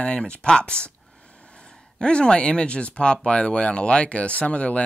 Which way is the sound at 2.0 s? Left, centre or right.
Left.